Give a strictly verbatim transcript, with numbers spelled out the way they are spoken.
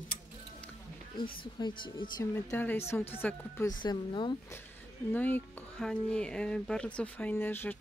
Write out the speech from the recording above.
I słuchajcie, idziemy dalej. Są to zakupy ze mną. No i kochani, bardzo fajne rzeczy.